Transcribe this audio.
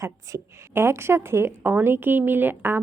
খাচ্ছি। একসাথে অনেকেই মিলে আম।